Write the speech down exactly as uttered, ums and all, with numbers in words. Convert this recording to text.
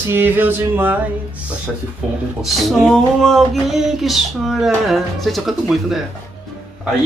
Possível demais. Baixar esse fogo um pouquinho. Sou alguém que chora. Gente, eu canto muito, né? Aí.